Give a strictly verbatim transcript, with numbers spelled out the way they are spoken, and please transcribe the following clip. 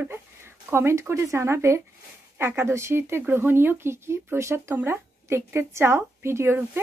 Comment করে জানাবে একাদশীতে গ্রহণীয় কি কি প্রসাদ তোমরা দেখতে চাও ভিডিও রূপে।